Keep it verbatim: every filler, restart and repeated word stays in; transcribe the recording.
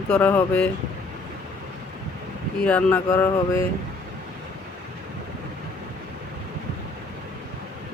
করা হবে, কি রান্না করা হবে।